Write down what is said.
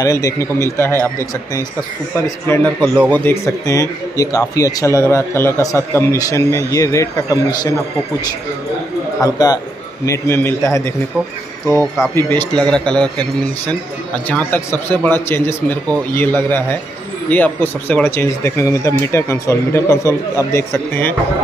देखने को मिलता है। आप देख सकते हैं इसका सुपर स्प्लेंडर का लोगो देख सकते हैं, ये काफ़ी अच्छा लग रहा है कलर का साथ कॉम्बिनेशन में। ये रेड का कॉम्बिनेशन आपको कुछ हल्का मेट में मिलता है देखने को, तो काफ़ी बेस्ट लग रहा है कलर कॉम्बिनेशन। और जहाँ तक सबसे बड़ा चेंजेस मेरे को ये लग रहा है, ये आपको सबसे बड़ा चेंजेस देखने को मिलता है meter console. Meter console आप देख सकते हैं।